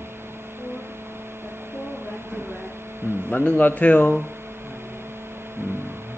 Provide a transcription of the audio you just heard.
The call went well. 맞는 것 같아요.